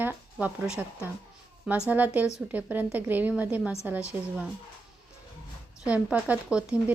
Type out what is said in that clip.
वापरू शकता. मसाला तेल सुटेपर्यंत ग्रेव्हीमध्ये मसाला शिजवा. स्वयंपाकात कोथिंबीर.